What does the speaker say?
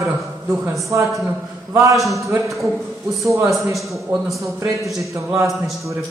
Duhan Slatinu, važnu tvrtku u suvlasništvu, odnosno u pretežitom vlasništvu